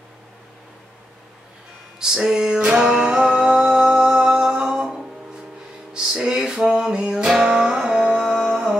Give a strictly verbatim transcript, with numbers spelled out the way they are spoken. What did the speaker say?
Say love, say for me love.